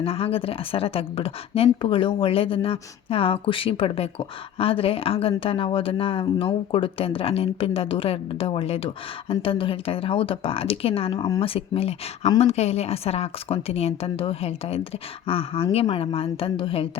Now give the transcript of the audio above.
ಹಾಗಾದರೆ ಆ ಸರ ತೆಗೆದ್ಬಿಡು. ನೆನಪುಗಳು ಒಳ್ಳೆಯದನ್ನು ಖುಷಿ ಪಡಬೇಕು, ಆದರೆ ಹಾಗಂತ ನಾವು ಅದನ್ನು ನೋವು ಕೊಡುತ್ತೆ ಅಂದರೆ ಆ ನೆನಪಿಂದ ದೂರ ಇರೋದು ಒಳ್ಳೆಯದು ಅಂತಂದು ಹೇಳ್ತಾಯಿದ್ರೆ, ಹೌದಪ್ಪ, ಅದಕ್ಕೆ ನಾನು ಅಮ್ಮ ಸಿಕ್ಕ ಮೇಲೆ ಅಮ್ಮನ ಕೈಯಲ್ಲೇ ಆ ಸರ ಹಾಕ್ಸ್ಕೊತೀನಿ ಅಂತಂದು ಹೇಳ್ತಾಯಿದ್ರೆ, ಹಾಂ ಹಾಗೆ ಮಾಡಮ್ಮ ಅಂತಂದು ಹೇಳ್ತಾ.